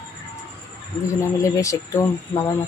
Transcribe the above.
দুজনে মিলে বেশ একটু বাবার।